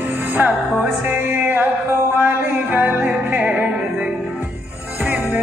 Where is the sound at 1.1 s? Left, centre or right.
Right.